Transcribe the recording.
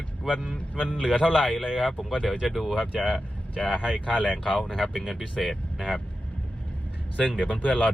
มันเหลือเท่าไหร่เลยครับ ผมก็เดี๋ยวจะดูครับจะให้ค่าแรงเขานะครับ เป็นเงินพิเศษนะครับ ซึ่งเดี๋ยวเพื่อนๆรอ